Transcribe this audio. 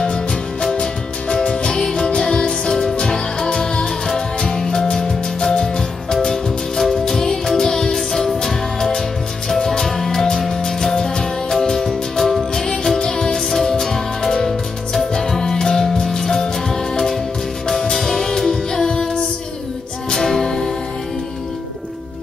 In the sublime, in the sublime, sublime, sublime, in the sublime, sublime, sublime, in the sublime.